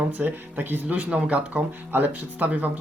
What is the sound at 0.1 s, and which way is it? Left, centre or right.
Speech, right.